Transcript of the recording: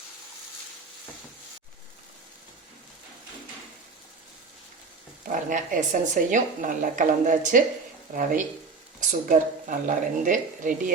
பாருங்கள், எசன்ஸையும் நல்லா கலந்தாச்சு. ரவை சுகர் நல்லா வெந்து ரெடி.